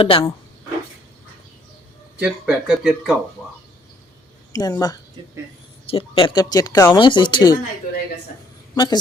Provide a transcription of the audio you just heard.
ดัง 78กับ79บ่ แม่นบ่ 78 78กับ79มันสิถูก มันให้ตัวใดก็สั่น มันก็